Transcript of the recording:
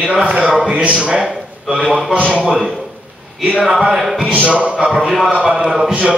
Είτε να φεδροποιήσουμε το Δημοτικό Συμβούλιο, είτε να πάνε πίσω τα προβλήματα που αντιμετωπίζει ο